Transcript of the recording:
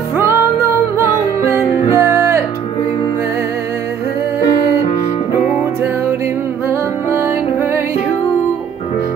From the moment that we met, no doubt in my mind where you.